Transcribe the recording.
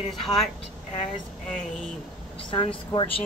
It is hot as a sun scorching.